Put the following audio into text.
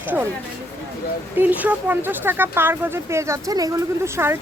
350 টাকা পার গজে পেয়ে যাচ্ছেন। এগুলো কিন্তু সাড়ে